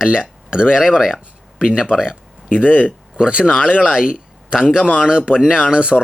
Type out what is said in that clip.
അല്ല, അത് വേറെ പറയാം, പിന്നെ പറയാം. ഇത് കുറച്ച് നാളുകളായി തങ്കമാണ്, പൊന്നാണ്, സ്വർണ്ണ.